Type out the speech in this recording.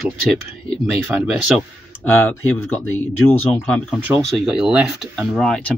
Little tip, it may find it better. So here we've got the dual zone climate control. So you've got your left and right.